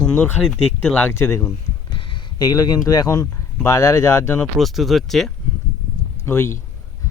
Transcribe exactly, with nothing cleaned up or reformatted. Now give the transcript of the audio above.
সুন্দর খালি দেখতে লাগছে দেখুন। এগুলো কিন্তু এখন বাজারে যাওয়ার জন্য প্রস্তুত হচ্ছে। ওই।